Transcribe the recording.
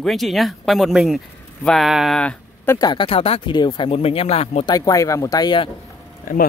Quý anh chị nhé, quay một mình và tất cả các thao tác thì đều phải một mình em làm, một tay quay và một tay mở.